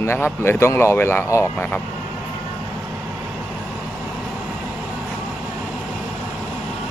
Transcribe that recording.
นะครับเลยต้องรอเวลาออกนะครับ